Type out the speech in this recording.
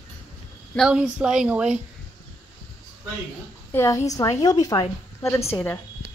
No, he's flying away. He's flying, huh? Yeah, he's flying. He'll be fine. Let him stay there.